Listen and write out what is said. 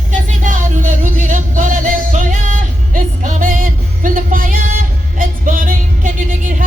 కసిదారుల రుధిరం కొరలే. Fire is coming, feel the fire, it's burning. Can you take it?